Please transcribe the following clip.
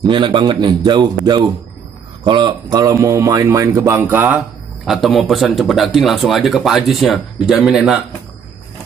Ini enak banget nih, jauh jauh. Kalau mau main-main ke Bangka atau mau pesan cempedak king, langsung aja ke Pak Ajisnya, dijamin enak.